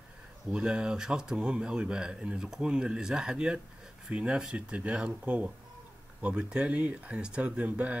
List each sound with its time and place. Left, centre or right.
0.5 s speech: centre